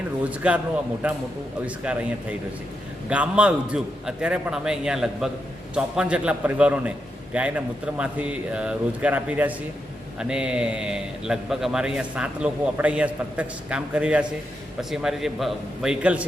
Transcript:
રોજગારનું આ મોટા મોટું આવિષ્કાર અહીંયા થઈ રહ્યો છે. ગામમાં ઉદ્યોગ, અત્યારે પણ અમે અહીંયા લગભગ 54 જેટલા પરિવારોને ગાયના મૂત્રમાંથી રોજગાર આપી રહ્યા છીએ અને લગભગ અમારે અહીંયા 7 લોકો આપણે અહીંયા પ્રત્યક્ષ કામ કરી રહ્યા છે. પછી અમારી જે વ્હીકલ છે.